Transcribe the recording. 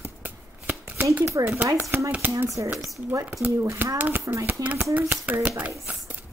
Thank you for advice for my Cancers. What do you have for my Cancers for advice?